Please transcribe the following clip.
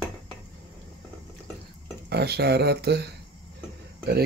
Așa arată.